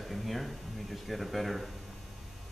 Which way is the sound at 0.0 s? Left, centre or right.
Centre.